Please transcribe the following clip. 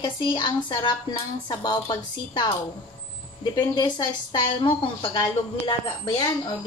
Kasi ang sarap ng sabaw pag sitaw. Depende sa style mo kung Tagalog nilaga ba yan or